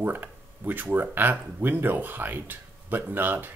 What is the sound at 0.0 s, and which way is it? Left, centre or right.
Speech, right.